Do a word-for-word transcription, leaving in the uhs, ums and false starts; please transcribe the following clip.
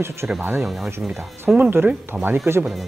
추출에 많은 영향을 줍니다. 성분들을 더 많이 끄집어내는.